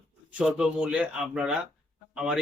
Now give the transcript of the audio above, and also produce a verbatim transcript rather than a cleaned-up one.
স্বল্প মূল্যে আপনারা আমার।